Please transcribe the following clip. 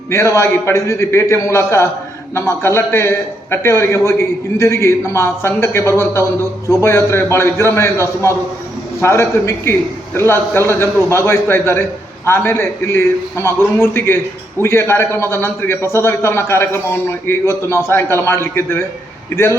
ನೇರವಾಗಿ ಪಡುಬಿದ್ರಿ ಪೇಟೆ ಮೂಲಕ ನಮ್ಮ ಕಲ್ಲಟ್ಟೆ ಕಟ್ಟೆಯವರೆಗೆ ಹೋಗಿ ಹಿಂದಿರುಗಿ ನಮ್ಮ ಸಂಘಕ್ಕೆ ಬರುವಂಥ ಒಂದು ಶೋಭಾಯಾತ್ರೆ ಭಾಳ ವಿಜೃಂಭಣೆಯಿಂದ ಸುಮಾರು 1000ಕ್ಕೂ ಮಿಕ್ಕಿ ಎಲ್ಲ ಎಲ್ಲ ಜನರು ಭಾಗವಹಿಸ್ತಾ ಇದ್ದಾರೆ. ಆಮೇಲೆ ಇಲ್ಲಿ ನಮ್ಮ ಗುರುಮೂರ್ತಿಗೆ ಪೂಜೆಯ ಕಾರ್ಯಕ್ರಮದ ನಂತರ ಪ್ರಸಾದ ವಿತರಣಾ ಕಾರ್ಯಕ್ರಮವನ್ನು ಇವತ್ತು ನಾವು ಸಾಯಂಕಾಲ ಮಾಡಲಿಕ್ಕಿದ್ದೇವೆ. ಇದೆಲ್ಲ.